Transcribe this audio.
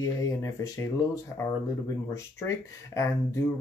and FHA loans are a little bit more strict and do